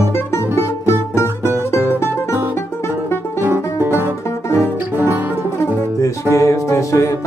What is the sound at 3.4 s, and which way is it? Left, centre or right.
Music, right.